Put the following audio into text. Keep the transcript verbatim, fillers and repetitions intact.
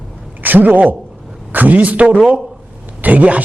주로 그리스도로 되게 하셨.